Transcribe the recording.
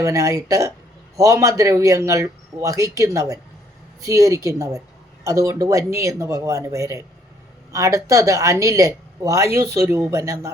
ായിട്ട് ഹോമദ്രവ്യങ്ങൾ വഹിക്കുന്നവൻ, സ്വീകരിക്കുന്നവൻ. അതുകൊണ്ട് വന്നി എന്ന് ഭഗവാന് പേര്. അടുത്തത് അനിലൻ, വായു സ്വരൂപൻ എന്ന.